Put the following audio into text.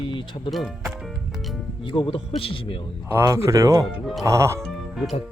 차들은 이거보다 훨씬 심해요. 아, 그래요? 떨어져가지고. 아. 이거 다.